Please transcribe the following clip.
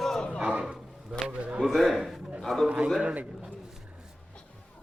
আদব। বুঝেন? আদব বুঝেন?